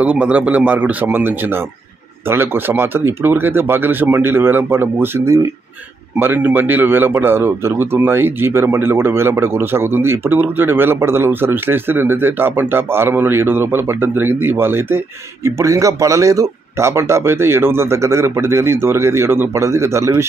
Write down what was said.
మదనపల్లి మార్కెట్కు సంబంధించిన ధరల యొక్క సమాచారం. ఇప్పటి వరకు అయితే భాగ్యలక్ష్మి మండీలో వేలంపాట ముగిసింది. మరిన్ని మండీలో వేలంపాట జరుగుతున్నాయి. జీపేర మండీలో కూడా వేలంపాట కొనసాగుతుంది. ఇప్పటి వరకు చూడే వేలంపాట ధరలు ఒకసారి విశ్లేషిస్తే నేనైతే top and top 600 700 రూపాయలు పడడం జరిగింది. ఇవాళ అయితే ఇప్పుడు ఇంకా పడలేదు. Top and top అయితే 700 దగ్గర దగ్గర పడింది, కానీ ఇంతవరకు అయితే 700 పడదు. ఇక ధరల విషయం.